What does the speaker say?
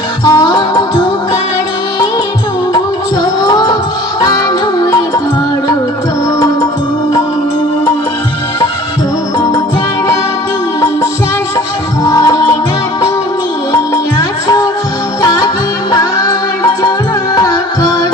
অন্ধকারে তবু চোখ আলোয় ভরো প্রভু। তবু যারা বিশ্বাস করে না তুমি আছো, তাদের মার্জনা করো।